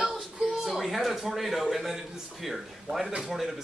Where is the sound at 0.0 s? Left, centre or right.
Centre.